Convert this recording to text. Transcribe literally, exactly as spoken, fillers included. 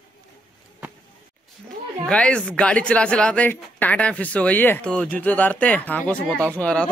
Guys गाड़ी चला चलाते टाइम टाइम फिस हो गई है, तो जूते उतारते हैं। आंखों से बताओ सुना रहा था।